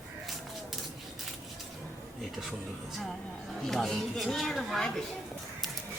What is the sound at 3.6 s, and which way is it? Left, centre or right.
Speech, centre.